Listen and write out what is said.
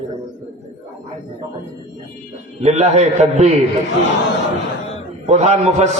লিল্লাহে তাকবীর। প্রধান মুফাসসির।